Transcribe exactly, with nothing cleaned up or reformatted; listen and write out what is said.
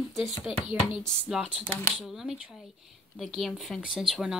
This bit here needs lots of damage, so let me try the game thing since we're not.